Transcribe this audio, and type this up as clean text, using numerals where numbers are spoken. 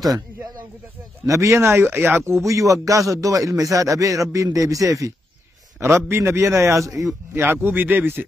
Nabiyyanaa Yaaquubuyyu waggaa 30 ilma isaa dhabee Rabbiin deebiseefi. Rabbiin nabiyyanaa Yaaquubii deebise.